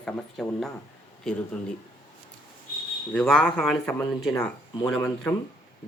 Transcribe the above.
సమస్య ఉన్నా తీరుతుంది. వివాహానికి సంబంధించిన మూలమంత్రం.